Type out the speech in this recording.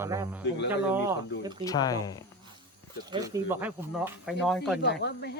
ผมจะรอ FC ใช่ FC บอกให้ผมเนาะไปนอนก่อนไง บอกว่าไม่ให้